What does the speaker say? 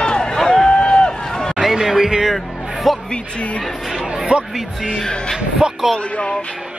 Hey man, we here. Fuck VT. Fuck VT. Fuck all of y'all.